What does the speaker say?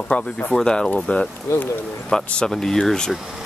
Probably before that a little bit. A little earlier. About 70 years or